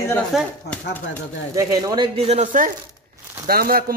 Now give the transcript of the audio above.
Design আছে, দেখেন অনেক ডিজাইন আছে, দাম রাখুন।